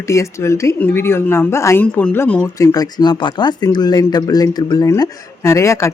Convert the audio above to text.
DS jewellery. இந்த வீடியோவில் நாம் ஐம்பொன்னில் மோர் செயின் கலெக்ஷன்லாம் பார்க்கலாம். Single line, double line, triple line நிறையா.